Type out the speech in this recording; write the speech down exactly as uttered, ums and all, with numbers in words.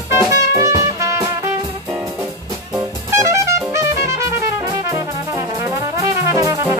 (no speech)